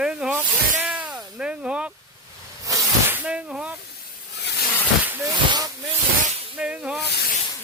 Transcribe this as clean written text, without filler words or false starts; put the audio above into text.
16 ไปแล้ว 16 16 16 16 16